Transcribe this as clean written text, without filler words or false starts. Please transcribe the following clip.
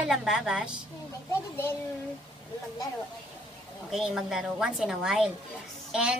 Lang ba, Bash? Hindi, pwede din maglaro. Okay, maglaro once in a while. Yes. And